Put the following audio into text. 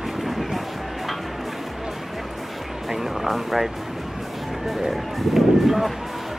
I know I'm right there.